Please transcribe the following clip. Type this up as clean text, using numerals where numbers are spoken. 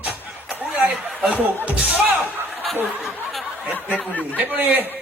พูดอะไร เออถูก ว้าว ถูกเพชรบุรี เพชรบุรี